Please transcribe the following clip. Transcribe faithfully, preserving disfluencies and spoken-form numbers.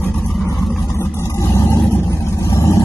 (no speech)